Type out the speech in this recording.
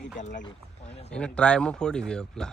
એને ટ્રાયમાં ફોડી દે પેલા.